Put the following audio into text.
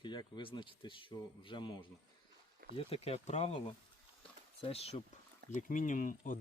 Як визначити, що вже можна? Є таке правило, це щоб як мінімум.